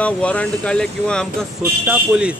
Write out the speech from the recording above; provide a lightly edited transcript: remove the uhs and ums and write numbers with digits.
Warrant काडले किंवा आमकां सोदता पोलीस.